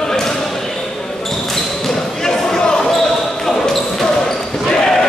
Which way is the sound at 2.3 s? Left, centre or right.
Centre.